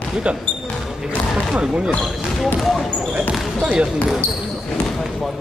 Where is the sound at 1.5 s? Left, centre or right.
Right.